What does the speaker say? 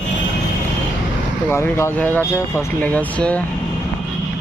তো গাড়ির কাজ হয়ে গেছে, ফার্স্ট লেগে এসছে।